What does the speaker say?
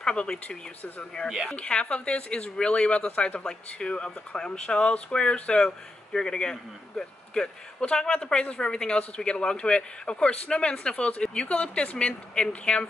Probably two uses in here. Yeah. I think half of this is really about the size of like two of the clamshell squares, so you're gonna get good. We'll talk about the prices for everything else as we get along to it. Of course, Snowman Sniffles is eucalyptus, mint, and camphor.